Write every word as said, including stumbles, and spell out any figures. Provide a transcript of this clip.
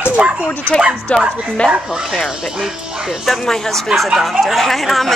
Can you afford to take these dogs with medical care that need this? My husband's a doctor, and I'm a